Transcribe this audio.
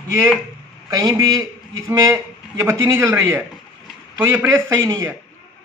ये कहीं भी इसमें ये बत्ती नहीं जल रही है, तो ये प्रेस सही नहीं है।